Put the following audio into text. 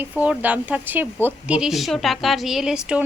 4, দাম থাকছে 3200 টাকা, রিয়েল স্টোন।